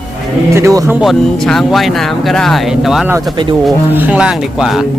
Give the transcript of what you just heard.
จะดูข้างบนช้างว่ายน้ำก็ได้ แต่ว่าเราจะไปดูข้างล่างดีกว่า